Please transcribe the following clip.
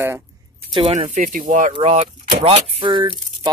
250 watt Rockford.